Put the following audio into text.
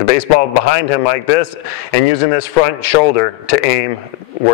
The baseball behind him like this, and using this front shoulder to aim where